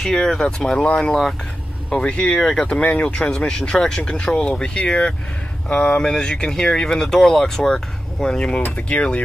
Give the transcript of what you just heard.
Here, that's my line lock over here. I got the manual transmission traction control over here. And as you can hear, even the door locks work when you move the gear lever.